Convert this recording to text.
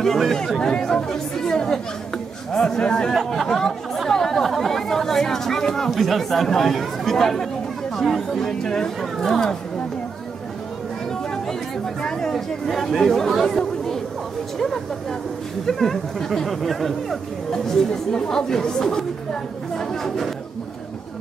Hocam sen hayır. Bir tane. İçine bakmak lazım. Değil mi? Alıyorsun.